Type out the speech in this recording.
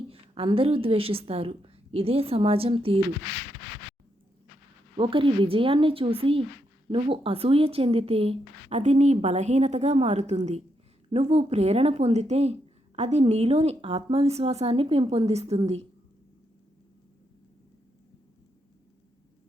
అందరూ ద్వేషిస్తారు. ఇదే సమాజం తీరు. ఒకరి విజయాన్ని చూసి నువ్వు అసూయ చెందితే అది నీ బలహీనతగా మారుతుంది. నువ్వు ప్రేరణ పొందితే అది నీలోని ఆత్మవిశ్వాసాన్ని పెంపొందిస్తుంది.